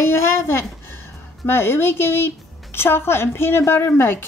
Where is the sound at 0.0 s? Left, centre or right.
Left.